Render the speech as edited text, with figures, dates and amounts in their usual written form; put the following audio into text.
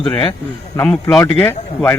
ನಮ್ಮ ಪ್ಲಾಟ್ಗೆ.